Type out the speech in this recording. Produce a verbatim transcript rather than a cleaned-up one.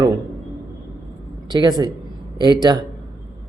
ঠিক আছে, এইটা।